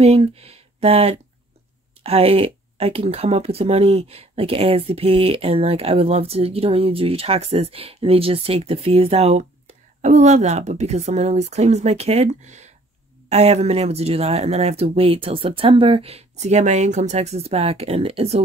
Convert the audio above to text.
That I can come up with the money like ASAP, and like I would love to, you know, when you do your taxes and they just take the fees out, I would love that. But because someone always claims my kid, I haven't been able to do that. And then I have to wait till September to get my income taxes back, and it's